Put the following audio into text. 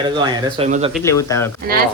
જો અહીંયા રસોઈમાં તો કેટલી ઉતાવળ. અને આ.